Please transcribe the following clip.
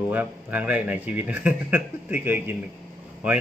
ดูครับครั้งแรกในชีวิต ที่เคยกินหอย